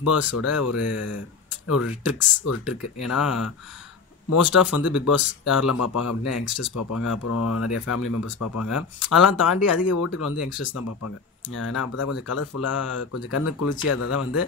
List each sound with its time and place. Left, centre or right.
0.0 s speech: left
2.6 s speech: centre
4.3 s speech: left